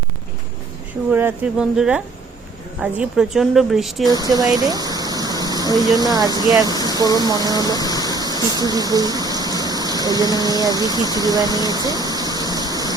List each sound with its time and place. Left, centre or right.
1.1 s a woman's voice: centre
4.0 s speech: centre
7.8 s vehicle: centre
8.1 s a sound: centre